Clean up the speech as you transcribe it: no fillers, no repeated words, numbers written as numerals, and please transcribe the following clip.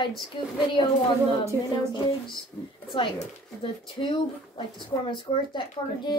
Scoop video on the minnow jigs. It's like the tube, like the squirm and squirt that Carter did.